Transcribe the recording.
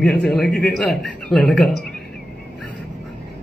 से अलग ही दे रहा है लड़का।